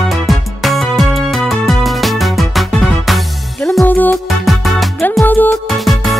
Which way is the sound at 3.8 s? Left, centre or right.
Left.